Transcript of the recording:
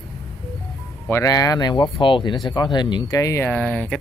Ngoài ra anh em Waffle thì nó sẽ có thêm những cái.